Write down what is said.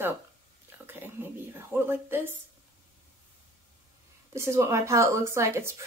So, okay, maybe if I hold it like this. This is what my palette looks like. It's